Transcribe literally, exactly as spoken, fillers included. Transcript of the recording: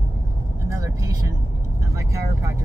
Another patient at my chiropractor.